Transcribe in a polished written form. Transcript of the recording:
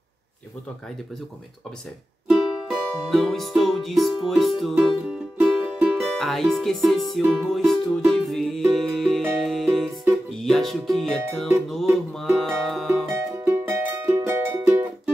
Eu vou tocar e depois eu comento. Observe. Não estou disposto a esquecer seu rosto de vez, e acho que é tão normal.